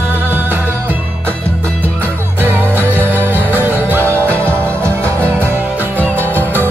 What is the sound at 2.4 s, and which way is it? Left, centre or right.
Music, right.